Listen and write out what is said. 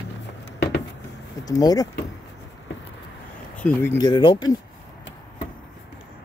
At the motor. As soon as we can get it open.